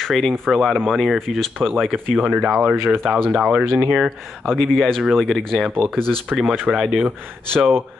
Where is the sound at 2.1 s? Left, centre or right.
Centre.